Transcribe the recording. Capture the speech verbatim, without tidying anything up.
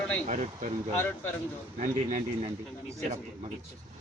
அருட்பெருஞ்சோதி. அருட்பெரும் ஜோதி. நன்றி நன்றி நன்றி. சிறப்பு, மகிழ்ச்சி.